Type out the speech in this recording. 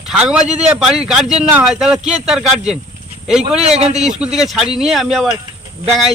ঠাকুমা যদি বাড়ির গার্জেন না হয় তাহলে কে তার গার্জেন? এই করেই এখান থেকে স্কুল থেকে ছাড়িয়ে নিয়ে আমি আবার বেঙ্গাই।